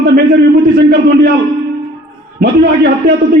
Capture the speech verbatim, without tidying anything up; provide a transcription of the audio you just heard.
Major ವಿಭೂತಿ ಶಂಕರ್ ದೊಂಡಿಯಾಲ್ ಮದುವೆಯಾಗಿ ಹತ್ತೇ ಹತ್ತು.